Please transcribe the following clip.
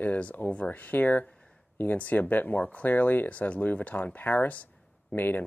Is over here. You can see a bit more clearly. It says Louis Vuitton Paris, made in